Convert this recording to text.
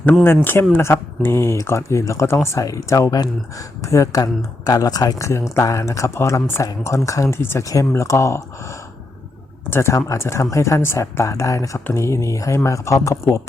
น้ำเงินเข้มนะครับ นี่ก่อนอื่นเราก็ต้องใส่เจ้าแว่นเพื่อกันการระคายเคืองตานะครับ เพราะลำแสงค่อนข้างที่จะเข้มแล้วก็ อาจจะทำให้ท่านแสบตาได้นะครับ ตัวนี้นี่ให้มาพร้อมกับหัว